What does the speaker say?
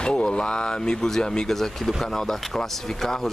Olá, amigos e amigas aqui do canal da Classificarros.